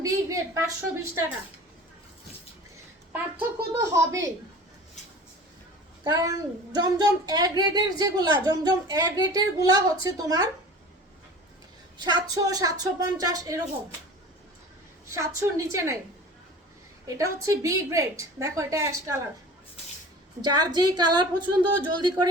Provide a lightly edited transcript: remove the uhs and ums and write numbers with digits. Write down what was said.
B grade 520 টাকা। পার্থক্য তো হবে, কারণ জমজম এ গ্রেডের যেগুলা, জমজম এ গ্রেডের গুলা হচ্ছে তোমার 700, 750 এরকম, 700-র নিচে নাই। এটা হচ্ছে বি গ্রেড। দেখো, এটা অ্যাশ কালার। যার যেই কালার পছন্দ জলদি করে।